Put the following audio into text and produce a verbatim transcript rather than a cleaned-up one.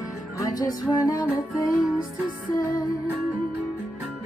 I just run out of things to say.